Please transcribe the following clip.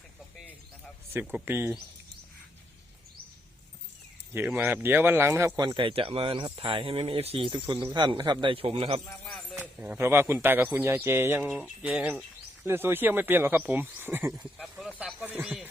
10 กว่าปีนะครับ 10 กว่าปี เยอะมากครับเดี๋ยววันหลังนะครับควานไก่จะมานะครับ ถ่ายให้แม่แม่ FC ทุกคนทุกท่านนะครับ ได้ชมนะครับ มากมากๆเลย เพราะว่าคุณตากับคุณยายเกยังเกเล่นโซเชียลไม่เป็นหรอกครับผม ครับโทรศัพท์ก็ไม่มี